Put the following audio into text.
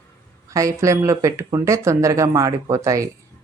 High ఫ్లేమ్లో పెట్టుకుంటే తొందరగా మాడిపోతాయి.